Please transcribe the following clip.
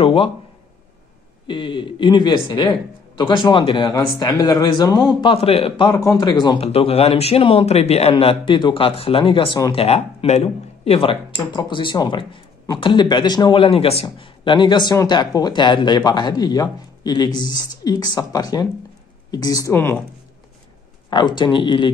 هو universel، ياك؟ Donc شنو غندير؟ غنستعمل ال raisonnement par contre-exemple. Donc غنمشي ن montrer بان P de 4 la négation تاعها مالو؟ Est vraie، une proposition vraie. نقلب بعدا شنو هو la négation. La négation تاع هاد العبارة هادي هي il existe x appartient، existe au moins، عاوتاني il.